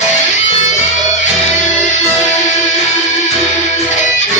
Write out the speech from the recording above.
(no speech)